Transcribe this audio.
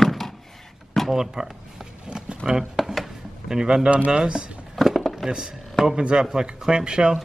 Pull it apart, right? Then you've undone those. This opens up like a clamshell.